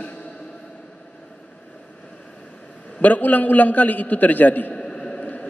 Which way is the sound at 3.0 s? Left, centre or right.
Left.